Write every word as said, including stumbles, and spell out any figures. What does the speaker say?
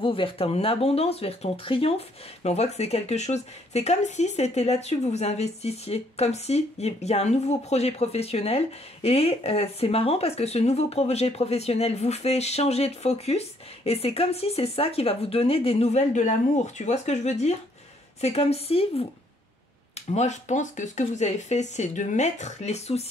Vers ton abondance, vers ton triomphe. Mais on voit que c'est quelque chose, c'est comme si c'était là-dessus que vous vous investissiez, comme si il y a un nouveau projet professionnel. Et euh, c'est marrant parce que ce nouveau projet professionnel vous fait changer de focus et c'est comme si c'est ça qui va vous donner des nouvelles de l'amour. Tu vois ce que je veux dire? C'est comme si vous... Moi, je pense que ce que vous avez fait, c'est de mettre les soucis